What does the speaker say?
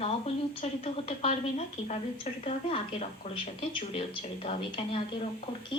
বলে উচ্চারিত হতে পারবে না। কিভাবে উচ্চারিত হবে? আগের অক্ষরের সাথে জুড়ে উচ্চারিত হবে। এখানে আগের অক্ষর কি?